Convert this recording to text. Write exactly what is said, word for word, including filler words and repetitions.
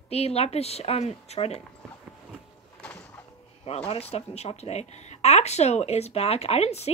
The Lapis um Trident. Wow, a lot of stuff in the shop today. Axo is back. I didn't see.